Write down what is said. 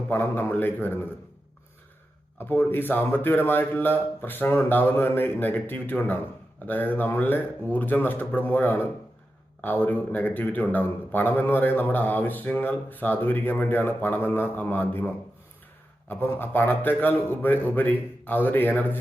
പണം നമ്മളിലേക്ക് വരുന്നത്. അപ്പോൾ ഈ സാമ്പത്തികപരമായിട്ടുള്ള പ്രശ്നങ്ങൾ ഉണ്ടാകുന്നത് തന്നെ നെഗറ്റിവിറ്റി കൊണ്ടാണ്. അതായത് നമ്മളിലെ ഊർജം നഷ്ടപ്പെടുമ്പോഴാണ് ആ ഒരു നെഗറ്റിവിറ്റി ഉണ്ടാകുന്നത്. പണം എന്ന് പറയുന്നത് നമ്മുടെ ആവശ്യങ്ങൾ സാധൂകരിക്കാൻ വേണ്ടിയാണ് പണമെന്ന ആ മാധ്യമം. അപ്പം ആ പണത്തേക്കാൾ ഉപരി ആ ഒരു എനർജി.